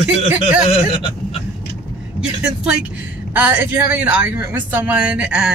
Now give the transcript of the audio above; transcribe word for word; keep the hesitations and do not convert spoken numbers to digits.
Yeah, it's like uh, if you're having an argument with someone and